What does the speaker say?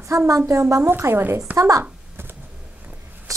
3番と4番も会話です。3番。